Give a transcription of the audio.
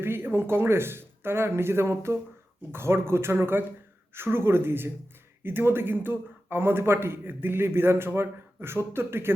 এবং কংগ্রেস তারা নিজেদের মতো ঘর গোছানোর কাজ শুরু করে দিয়েছে। ইতিমধ্যে কিন্তু আম আদমি পার্টি দিল্লি বিধানসভার 70টি কেন্দ্র।